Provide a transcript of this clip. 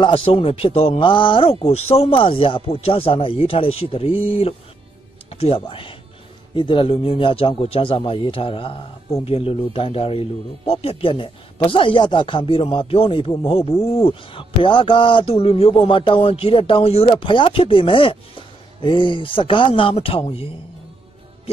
အဆုံးတွင်ဖြစ်သောငါတို့ကိုဆုံးမစရာအဖို့ကျမ်းစာ၌ရေးထားလျက်ရှိသည်လို့တွေ့ရပါတယ်။ဣသရေလလူမျိုးများအကြောင်းကိုကျမ်းစာမှာရေးထားတာပုံပြင်လူလူတိုင်တာတွေလူလူပေါ့ပြက်ပြက်နဲ့ပါဇက်အရသာခံပြီးတော့မှပြောနေဖို့မဟုတ်ဘူး။ဖခင်ကသူ့လူမျိုးပေါ်မှာတာဝန်ကြီးတဲ့တာဝန်ယူတဲ့ဖခင်ဖြစ်ပေမဲ့အေးစကားနားမထောင်ရင်။